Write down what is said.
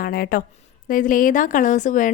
കേട്ടോ. അതായത് ഇതിലേതാ കളേഴ്സ്.